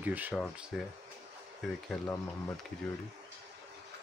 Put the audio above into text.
गिर शॉट से। ये देखिए अल्लाह मोहम्मद की जोड़ी।